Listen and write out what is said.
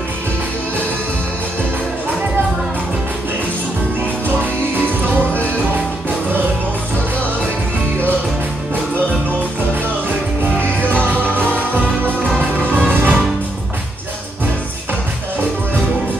De su dicho lisonjero, por la noche de alegría, por la noche de alegría. Ya casi que está el duelo.